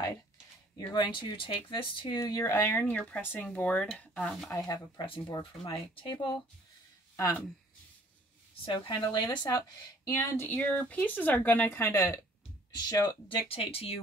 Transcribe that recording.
You're going to take this to your iron, your pressing board. I have a pressing board for my table. So kind of lay this out, and your pieces are going to kind of dictate to you.